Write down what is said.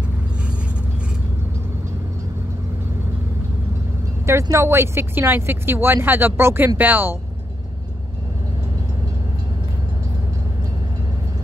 There's no way 6961 has a broken bell.